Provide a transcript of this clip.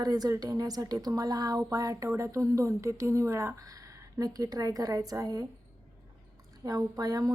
Result येण्यासाठी तुम्हाला हा उपाय आठवड्यातून 2 ते 3 वेळा नक्की ट्राय करायचा आहे. या उपायामुळे.